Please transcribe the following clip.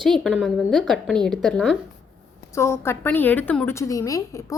இப்போ நம்ம அதை வந்து கட் பண்ணி எடுத்துடலாம். ஸோ கட் பண்ணி எடுத்து முடிச்சதையுமே இப்போது.